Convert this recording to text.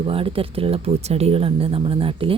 ഒരുപാട് തരത്തിലുള്ള പൂച്ചെടികളുണ്ട് നമ്മുടെ നാട്ടിൽ.